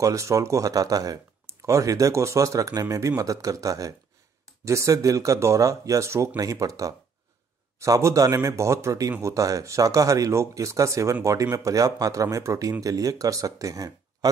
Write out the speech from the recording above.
Cholesterol को हटाता है और हृदय को स्वस्थ रखने में भी मदद करता है, जिससे दिल का दौरा या स्ट्रोक नहीं पड़ता। साबुत दाने में बहुत प्रोटीन होता है। शाकाहारी लोग इसका सेवन बॉडी में पर्याप्त मात्रा में प्रोटीन के लिए कर सकते हैं।